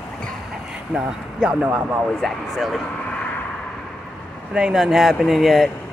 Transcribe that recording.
Nah, y'all know I'm always acting silly. It ain't nothing happening yet.